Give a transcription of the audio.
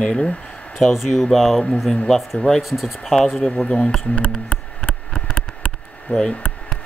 Tells you about moving left or right. Since it's positive, we're going to move right.